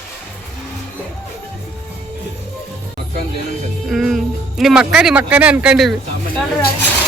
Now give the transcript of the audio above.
ನಿಮ್ಮ ಅಕ್ಕ ನಿಮ್ಮ ಅಕ್ಕನೇ ಅನ್ಕೊಂಡಿವಿ.